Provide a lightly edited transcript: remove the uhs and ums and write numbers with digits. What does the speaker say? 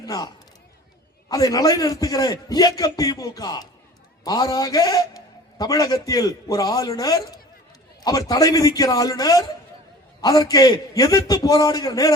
அதை நிலைநிறுத்துகிற இயக்கம் திமுக. மாறாக தமிழகத்தில் ஒரு ஆளுநர், அவர் தடை விதிக்கிற ஆளுநர், அதற்கு எதிர்த்து போராடுகிற நேரம்.